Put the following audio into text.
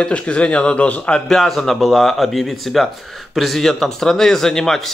Точки зрения, она обязана была объявить себя президентом страны, занимать.